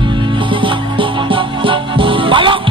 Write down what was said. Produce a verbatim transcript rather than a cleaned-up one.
Balok.